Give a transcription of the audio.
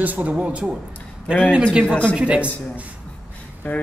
Just for the world tour. They didn't even came for Computex. Guys, yeah. Very.